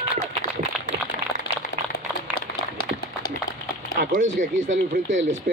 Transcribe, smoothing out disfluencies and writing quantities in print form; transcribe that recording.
Acuérdense que aquí están enfrente del espejo.